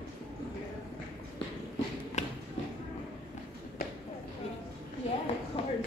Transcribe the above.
Yeah, of course.